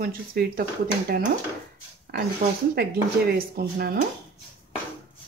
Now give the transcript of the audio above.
కొంచెం స్వీట్ తక్కువ తింటాను, అందుకోసం తగ్గించే వేసుకుంటున్నాను.